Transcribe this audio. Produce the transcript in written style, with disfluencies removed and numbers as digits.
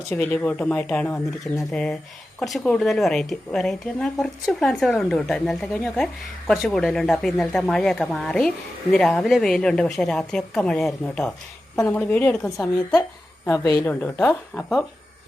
കുറച്ച് വലിയ പോട്ടുമായിട്ടാണ് വന്നിരിക്കുന്നത്. കുറച്ച് കൂടുതൽ വെറൈറ്റി എന്നാൽ കുറച്ച് പ്ലാന്റ്സുകളുണ്ട് കേട്ടോ. ഇന്നലത്തെ കഴിഞ്ഞൊക്കെ കുറച്ച് കൂടുതലുണ്ട്. അപ്പോൾ ഇന്നലത്തെ മഴയൊക്കെ മാറി ഇന്ന് രാവിലെ വെയിലുണ്ട്, പക്ഷേ രാത്രിയൊക്കെ മഴയായിരുന്നു കേട്ടോ. അപ്പോൾ നമ്മൾ വീഡിയോ എടുക്കുന്ന സമയത്ത് വെയിലുണ്ട് കേട്ടോ. അപ്പോൾ